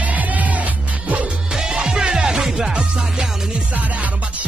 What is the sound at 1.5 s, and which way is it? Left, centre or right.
Music, centre.